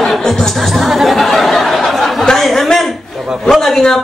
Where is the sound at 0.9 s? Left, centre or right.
Centre.